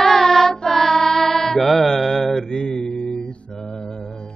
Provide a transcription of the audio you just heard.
ప. గ రి స.